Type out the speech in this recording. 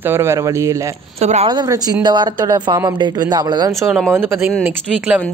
தவிர வேறு வழியே இல்லை. ஸோ அப்புறம் அவ்வளோதான் ஃப்ரெண்ட்ஸ், இந்த வாரத்தோட ஃபார்ம் அப்டேட் வந்து அவ்வளோதான். ஸோ நம்ம வந்து பார்த்தீங்கன்னா நெக்ஸ்ட் வீக்கில் வந்து.